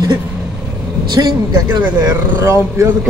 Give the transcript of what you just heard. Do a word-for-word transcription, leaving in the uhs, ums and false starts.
Chinga, creo que se rompió su...